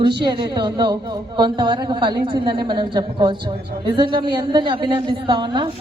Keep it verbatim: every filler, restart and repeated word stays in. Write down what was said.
కృషి ఏదైతే ఉందో కొంతవరకు ఫలించిందని మనం చెప్పుకోవచ్చు. నిజంగా మీ అందరినీ అభినందిస్తా ఉన్నా.